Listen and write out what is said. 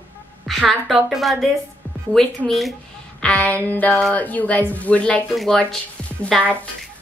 Have talked about this with me and you guys would like to watch that.